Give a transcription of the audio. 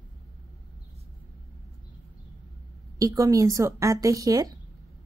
Y comienzo a tejer.